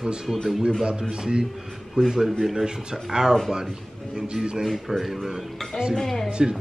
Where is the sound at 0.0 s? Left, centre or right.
Right.